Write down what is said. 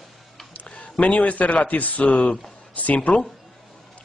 Meniul este relativ simplu.